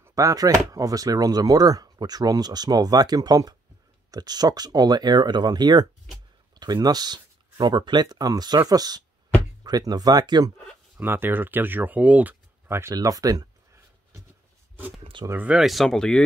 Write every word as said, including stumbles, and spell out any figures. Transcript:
Battery obviously runs a motor, which runs a small vacuum pump that sucks all the air out of on here between this rubber plate and the surface, creating a vacuum, and that there is what gives your hold for actually lifting. So they're very simple to use.